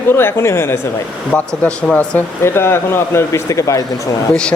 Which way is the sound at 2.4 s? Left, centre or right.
Left.